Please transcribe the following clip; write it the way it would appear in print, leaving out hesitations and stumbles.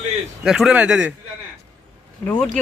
ছুটে মেরে দে দে।